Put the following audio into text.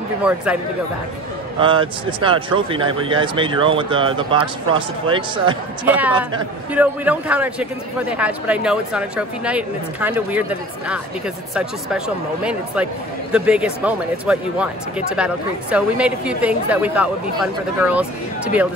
Be more excited to go back. It's not a trophy night, but you guys made your own with the box of Frosted Flakes. Yeah, you know, we don't count our chickens before they hatch, but I know it's not a trophy night, and it's kind of weird that it's not, because it's such a special moment. It's like the biggest moment. It's what you want to get to Battle Creek. So we made a few things that we thought would be fun for the girls to be able to